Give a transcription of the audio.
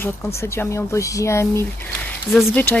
Odkąd sadziłam ją do ziemi. Zazwyczaj